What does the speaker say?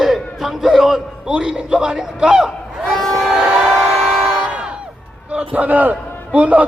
장제원 우리 민족 아닙니까? 그렇다면 무너.